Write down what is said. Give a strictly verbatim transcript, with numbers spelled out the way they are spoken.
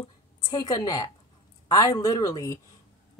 Take a nap. I literally